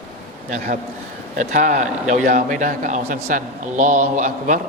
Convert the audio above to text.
นะครับแต่ถ้ายาวๆไม่ได้ก็เอาสั้นๆอัลลอฮฺอักบัร